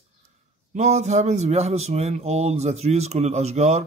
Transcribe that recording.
نقط happens بيحدث when all the trees كل الأشجار.